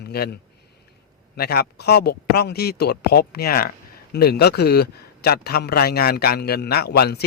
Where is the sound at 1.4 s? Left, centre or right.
Left.